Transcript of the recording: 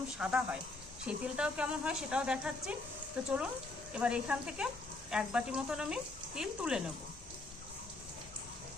সাদা হয়, সেই তিলটাও কেমন হয় সেটাও দেখাচ্ছি। তো চলুন এবার এখান থেকে এক বাটি মতন আমি তিল তুলে নেব।